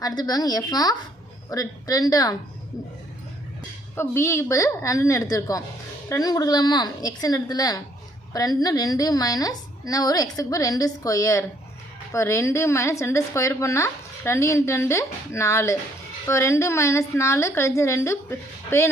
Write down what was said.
அடுத்து பாருங்க, F of ஒரு ரெண்டா. இப்போ பிக்கு பதில் ரெண்டுன்னு எடுத்திருக்கோம். ரெண்டுன்னு கொடுக்கலாமா எக்ஸ் இடத்துல? இப்போ ரெண்டுன்னா ரெண்டு மைனஸ் என்ன வரும்? எக்ஸுக்கு பதில் ரெண்டு ஸ்கொயர். இப்போ ரெண்டு மைனஸ் ரெண்டு ஸ்கொயர் பண்ணால் ரெண்டு இன்ட்டு ரெண்டு நாலு. இப்போ ரெண்டு மைனஸ் நாலு கழிச்சு ரெண்டு பெரிய.